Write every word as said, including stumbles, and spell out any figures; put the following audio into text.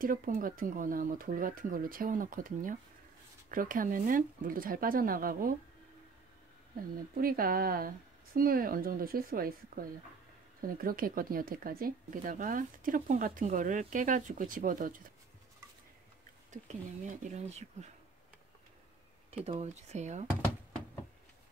스티로폼 같은 거나 뭐 돌 같은 걸로 채워넣거든요. 그렇게 하면은 물도 잘 빠져나가고 그다음에 뿌리가 숨을 어느 정도 쉴 수가 있을 거예요. 저는 그렇게 했거든요, 여태까지. 여기다가 스티로폼 같은 거를 깨가지고 집어넣어주세요. 어떻게 했냐면 이런 식으로 이렇게 넣어주세요.